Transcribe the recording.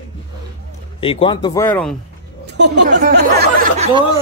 ¿Y cuántos fueron?